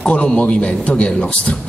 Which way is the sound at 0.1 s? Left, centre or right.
Left.